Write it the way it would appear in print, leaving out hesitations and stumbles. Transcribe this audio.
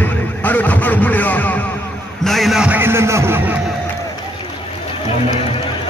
Aro ta fara buɗewa. La ilaha illallah.